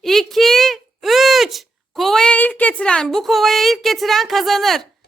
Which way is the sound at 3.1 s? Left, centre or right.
Centre.